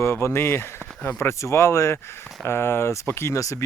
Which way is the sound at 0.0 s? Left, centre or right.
Left.